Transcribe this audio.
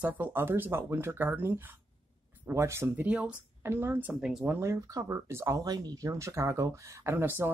Several others about winter gardening. Watch some videos and learn some things. One layer of cover is all I need here in Chicago. I don't have